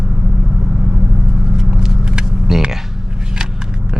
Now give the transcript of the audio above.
นี่ไง